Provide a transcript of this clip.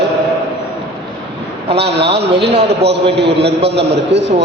ஆனால் நான் வெளிநாடு போக வேண்டிய ஒரு நிர்பந்தம் இருக்குது. ஸோ